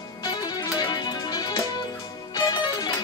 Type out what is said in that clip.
(no speech)